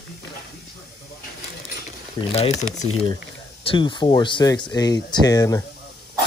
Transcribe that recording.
Pretty nice. Let's see here. 2, 4, 6, 8, 10.